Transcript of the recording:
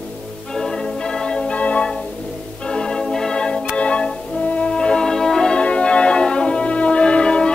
(no speech)